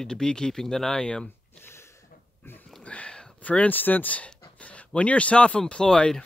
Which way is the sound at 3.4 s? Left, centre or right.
Left.